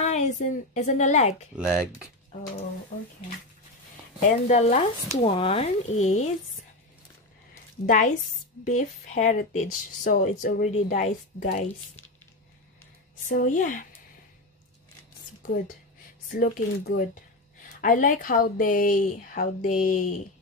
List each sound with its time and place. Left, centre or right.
0.0 s a woman's voice: left
1.6 s speech: centre
4.3 s a woman's voice: left
7.8 s speech: left
13.3 s speech: left
16.3 s speech: left